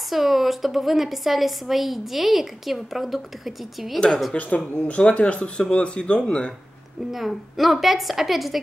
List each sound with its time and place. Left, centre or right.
0.1 s a woman's voice: centre
4.3 s speech: left
7.1 s a woman's voice: centre